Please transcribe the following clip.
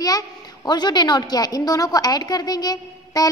दिया है और जो डिनोट किया है, इन दोनों को ऐड कर देंगे। पहले।